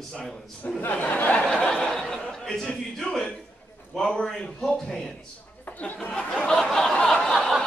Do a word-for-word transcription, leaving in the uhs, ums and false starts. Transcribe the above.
Silence. It's if you do it while wearing Hulk hands.